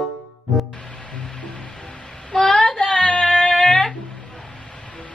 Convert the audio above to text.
Mother!